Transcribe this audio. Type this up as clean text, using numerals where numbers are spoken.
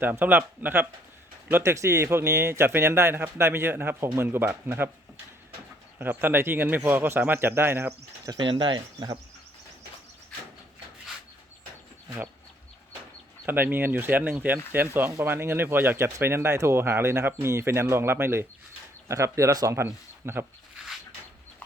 ตามสำหรับนะครับ รถแท็กซี่พวกนี้จัดไฟแนนซ์ได้นะครับ ได้ไม่เยอะนะครับ60,000กว่าบาทนะครับ นะครับ ท่านใดที่เงินไม่พอก็สามารถจัดได้นะครับ จัดไฟแนนซ์ได้นะครับ นะครับ ท่านใดมีเงินอยู่100,000 100,000 120,000ประมาณนี้เงินไม่พออยากจัดไฟแนนซ์ได้โทรหาเลยนะครับ มีไฟแนนซ์รองรับให้เลย นะครับเดือนละ2,000นะครับ